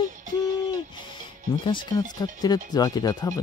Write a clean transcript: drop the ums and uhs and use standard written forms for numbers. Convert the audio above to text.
昔から使ってるってわけでは多分。